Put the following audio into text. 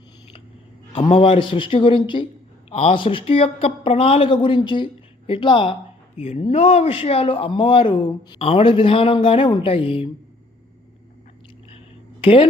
అమ్మవారి సృష్టి గురించి, ఆ సృష్టి యొక్క ప్రణాళిక గురించి ఇట్లా ఎన్నో విషయాలు అమ్మవారు ఆవిడ విధానంగానే ఉంటాయి.